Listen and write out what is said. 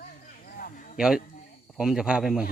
เดี๋ยวผมจะพาไปเมือง